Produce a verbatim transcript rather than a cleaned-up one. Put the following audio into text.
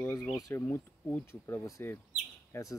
Vão ser muito útil para você. Essas